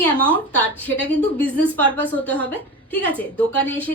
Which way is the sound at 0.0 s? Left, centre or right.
Centre.